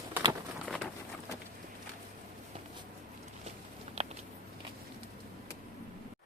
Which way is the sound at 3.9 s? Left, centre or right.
Right.